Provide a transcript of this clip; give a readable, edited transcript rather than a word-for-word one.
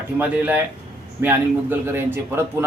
पाठिंबा दिलेला आहे. मी अनिल मुदगलकर यांचे परत पुन्हा.